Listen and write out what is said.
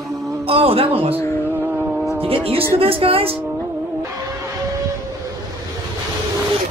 Oh, that one was... You get used to this, guys?